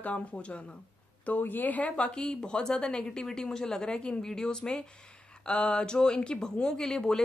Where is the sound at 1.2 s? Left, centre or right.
Left.